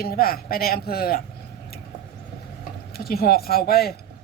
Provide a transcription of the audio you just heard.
ใช่ป่ะ ไปในอำเภออะ เขาสิห่อข้าวไป